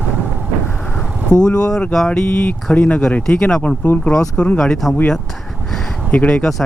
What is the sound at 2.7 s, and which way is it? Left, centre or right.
Speech, left.